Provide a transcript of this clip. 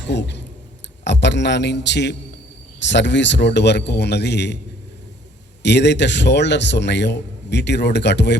అపర్ణ నుంచి service road వరకు ఉన్నది ఏదైతే షోల్డర్స్ ఉన్నాయో బీటీ రోడ్డుకి అటువైపు.